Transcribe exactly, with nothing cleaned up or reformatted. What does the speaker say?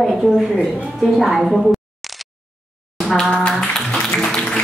就是接下来宣布他。